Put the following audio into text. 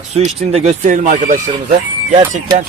Su içtiğini de gösterelim arkadaşlarımıza. Gerçekten.